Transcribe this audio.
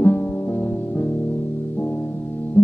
(no speech)